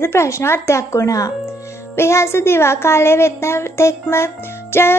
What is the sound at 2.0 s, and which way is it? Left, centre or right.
Speech, left.